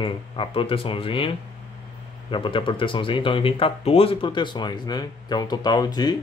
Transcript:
A proteçãozinha. Já botei a proteçãozinha, então vem 14 proteções, né? Que é um total de